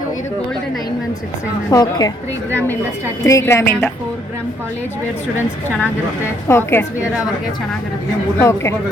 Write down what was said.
ಇದು gold 916. 3 gram ಇಂದ starting. 3 ಗ್ರಾಮಿಂದ. 4 gram college wear students ಚೆನ್ನಾಗಿರುತ್ತೆ. ಆಫೀಸ್ ವೇರ್ ಅವ್ರಿಗೆ ಚೆನ್ನಾಗಿರುತ್ತೆ.